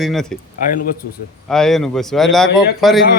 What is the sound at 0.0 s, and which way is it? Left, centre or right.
Speech, centre.